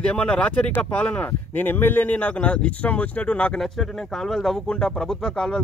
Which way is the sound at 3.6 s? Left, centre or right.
Centre.